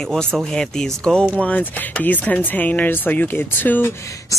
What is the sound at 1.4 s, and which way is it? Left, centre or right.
Speech, left.